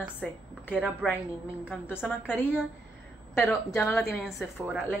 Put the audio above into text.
C, que era Brightening. Me encantó esa mascarilla, pero ya no la tienen en Sephora. La